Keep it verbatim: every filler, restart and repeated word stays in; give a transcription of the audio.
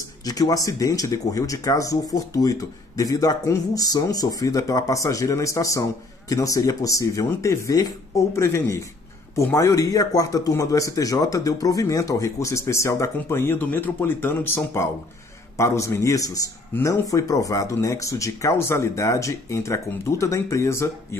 De que o acidente decorreu de caso fortuito, devido à convulsão sofrida pela passageira na estação, que não seria possível antever ou prevenir. Por maioria, a quarta turma do S T J deu provimento ao recurso especial da Companhia do Metropolitano de São Paulo. Para os ministros, não foi provado o nexo de causalidade entre a conduta da empresa e